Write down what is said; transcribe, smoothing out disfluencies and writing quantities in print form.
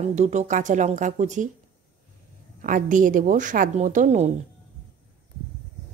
দুটো কাঁচা লঙ্কা কুচি, আর দিয়ে দেব স্বাদ মতো নুন।